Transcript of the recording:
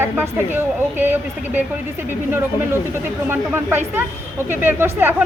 এক মাস থেকে ওকে অফিস থেকে বের করে দিয়েছে, বিভিন্ন রকমের নথি টথি প্রমাণ টমাণ পাইছে, ওকে বের করছে। এখন।